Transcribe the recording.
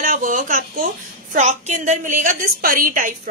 Work आपको frock के अंदर मिलेगा, दिस परी टाइप।